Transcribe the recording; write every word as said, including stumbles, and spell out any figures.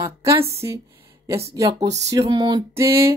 Makasi ya, ya kosurmonter.